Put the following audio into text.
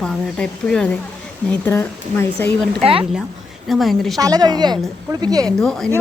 പാവ കേട്ടോ. എപ്പോഴും അതെ, ഞാൻ ഇത്ര വയസ്സായി പറഞ്ഞിട്ട് കാര്യമില്ല, ഞാൻ ഭയങ്കര ഇഷ്ടമാണ് പാവകൾ. എന്തോ.